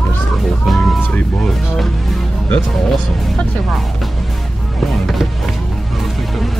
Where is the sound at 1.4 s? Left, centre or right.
Centre.